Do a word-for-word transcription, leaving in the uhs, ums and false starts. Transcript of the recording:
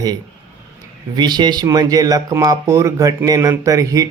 आहे. विशेष म्हणजे लखमापूर घटनेनंतर ही.